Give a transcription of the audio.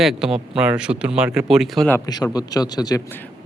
একদম আপনার 70 মার্কের পরীক্ষা হলে আপনি সর্বোচ্চ হচ্ছে যে